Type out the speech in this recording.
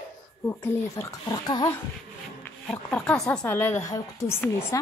Wuu kaliya farqa farqaha saasaa leedahay, ku toosinaysaa.